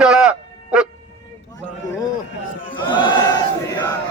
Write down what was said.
والا اوہ۔